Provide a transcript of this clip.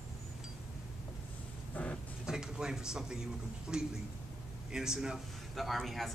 To take the blame for something you were completely innocent of? The Army has